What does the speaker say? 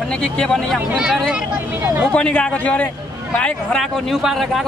भन्ने कि के भन्ने यहाँ हुनुहुन्छ अरे, ऊ पनि गएको थियो अरे, बाइक हराएको न्यु पारेर गएको।